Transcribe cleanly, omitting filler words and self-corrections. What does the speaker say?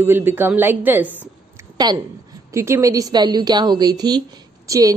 Will become like this 10, क्योंकि मेरी इस वैल्यू क्या हो गई थी, चेंज।